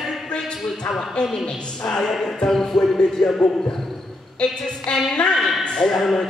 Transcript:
Celebrate with our enemies. A yɛne atamfoɔ ani bɛgye abom da. It is a night. Ɛyɛ anadwo.